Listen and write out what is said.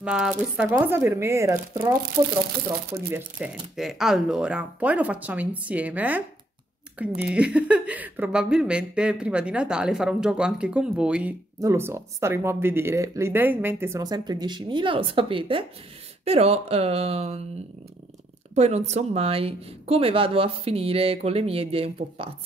Ma questa cosa per me era troppo, troppo, troppo divertente. Allora, poi lo facciamo insieme, quindi probabilmente prima di Natale farò un gioco anche con voi, non lo so, staremo a vedere. Le idee in mente sono sempre 10.000, lo sapete, però poi non so mai come vado a finire con le mie idee un po' pazze.